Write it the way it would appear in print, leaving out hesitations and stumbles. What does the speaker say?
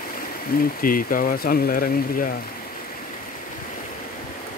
Ini di kawasan lereng Muria.